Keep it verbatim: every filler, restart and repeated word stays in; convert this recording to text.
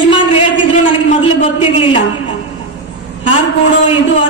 ಯಜಮಾನ್ರು ಹೇಳ್ತಿದ್ರು, ನನಗೆ ಮೊದಲು ಗೊತ್ತಿರ್ಲಿಲ್ಲ. ಹಾರ್ಕೋಡು ಇದು.